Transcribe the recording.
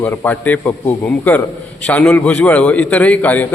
पाटे, पप्पू भूमकर, शानुल भुजबळ व इतरही कार्यकर्ते.